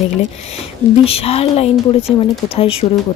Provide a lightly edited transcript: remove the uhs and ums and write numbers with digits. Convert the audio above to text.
গেলে বিশাল লাইন পড়েছে, মানে কোথায় শুরু।